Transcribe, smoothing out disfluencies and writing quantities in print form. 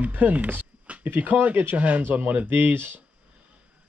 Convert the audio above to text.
Pins. If you can't get your hands on one of these,